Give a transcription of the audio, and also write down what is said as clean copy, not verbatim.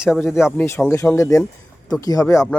হিসাবে যদি আপনি সঙ্গে সঙ্গে দেন তো কী হবে, আপনার।